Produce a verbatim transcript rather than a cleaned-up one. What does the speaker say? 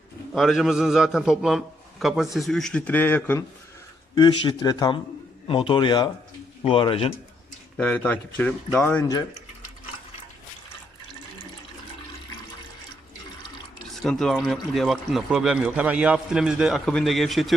Aracımızın zaten toplam kapasitesi üç litreye yakın. üç litre tam motor yağı bu aracın. Değerli takipçilerim. Daha önce sıkıntı var mı yok mu diye baktım da problem yok. Hemen yağ filtremizi de akabinde gevşetiyoruz.